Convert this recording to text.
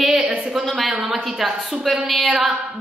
E secondo me è una matita super nera,